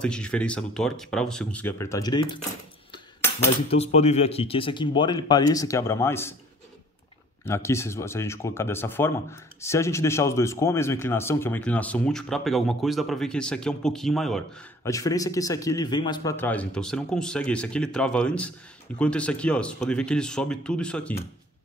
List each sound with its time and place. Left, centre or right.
0.0 s a man's voice: centre
3.7 s speech: left
7.4 s speech: centre
14.8 s a man's voice: centre